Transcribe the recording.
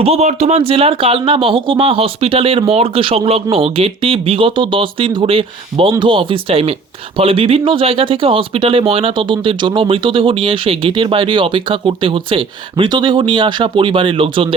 পূর্ব বর্ধমান জেলার কালনা মহকুমা হসপিটালের মর্গ সংলগ্ন গেটটি বিগত 10 দিন ধরে বন্ধ অফিস টাইমে। ফলে বিভিন্ন জায়গা থেকে হসপিটালে ময়নাতদন্তের জন্য মৃতদেহ নিয়ে এসে গেটের বাইরে অপেক্ষা করতে হচ্ছে মৃতদেহ নিয়ে আসা পরিবারের লোকজনদের।